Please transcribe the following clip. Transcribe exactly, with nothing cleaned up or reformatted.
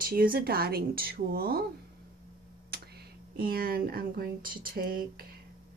To use a dotting tool, and I'm going to take